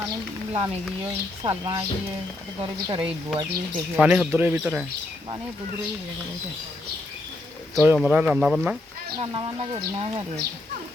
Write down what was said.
Funny লামি গিয়ে, চাল ভাঙা গিয়ে, ঘরর ভিতরে ইট বুয়া দিয়ে দেখি। ফানি হদ্দুর ভিতরে? ফানি হদ্দুর গিয়ে ঘরর ভিতরে। তই অনরা রান্না বান্না? রান্না বান্না গরি ন ফারি।